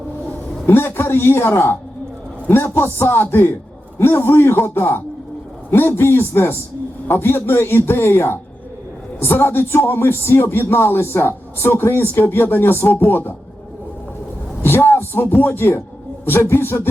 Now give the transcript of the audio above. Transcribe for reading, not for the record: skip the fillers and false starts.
Не кар'єра, не посади, не вигода, не бізнес. Об'єднує ідея. Заради цього ми всі об'єдналися. Всеукраїнське об'єднання «Свобода». Я в «Свободі» вже більше.